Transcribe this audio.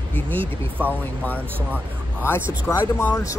You need to be following Modern Salon. I subscribe to Modern Salon.